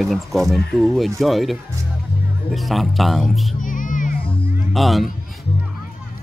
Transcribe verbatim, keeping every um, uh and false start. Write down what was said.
Coming to enjoy the, the sometimes and.